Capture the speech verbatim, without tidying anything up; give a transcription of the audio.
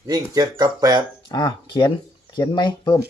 วิ่งเจ็ดกับแปด อ่าเขียนเขียนไหมเพิ่ม